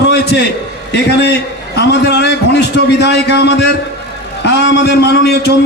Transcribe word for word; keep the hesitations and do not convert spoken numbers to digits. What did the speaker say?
রয়েছে এখানে আমাদের আরেক ঘনিষ্ঠ বিধায়িকা আমাদের আমাদের মাননীয়।